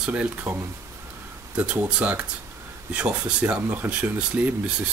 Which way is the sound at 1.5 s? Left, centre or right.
Centre.